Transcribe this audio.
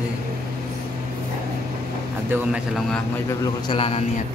अब देखो मैं चलाऊंगा, मुझे बिल्कुल चलाना नहीं आता।